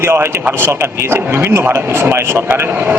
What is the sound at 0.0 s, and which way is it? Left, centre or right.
A man's voice, right.